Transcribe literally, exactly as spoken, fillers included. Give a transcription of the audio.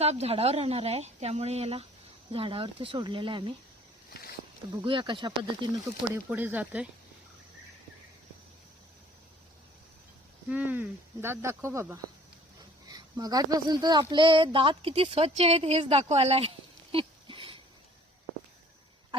साप झाडावर राहणार आहे, त्यामुळे याला झाडावरती सोडलेलं आहे आम्ही. तर बघूया कशा पद्धतीनं तो पुढे पुढे जातोय. हम्म दात दाखव बाबा. मगाचपासून तर आपले दात किती स्वच्छ आहेत हेच दाखवायला आहे.